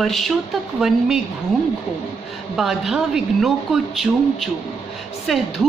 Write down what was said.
वर्षों तक वन में घूम घूम, बाधा विघ्नों को चूम चूम, सह।